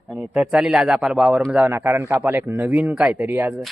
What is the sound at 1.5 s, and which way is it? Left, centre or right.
Speech, centre.